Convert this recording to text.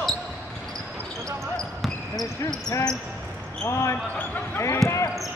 Finish shoot. 10, 9, 8.